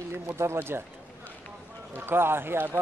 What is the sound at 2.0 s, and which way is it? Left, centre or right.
Speech, right.